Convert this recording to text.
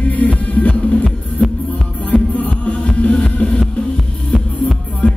อยากเก็บมาไว้ฝัน